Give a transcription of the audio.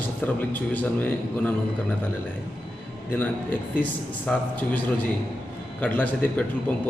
70/24 अन्वये गुन्हा नोंद करण्यात आलेला आहे. दिनांक 31/7/24 रोजी कडलास येथे पेट्रोल पंप.